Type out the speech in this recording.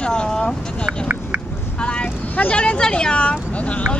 好，来，潘教练这里哦。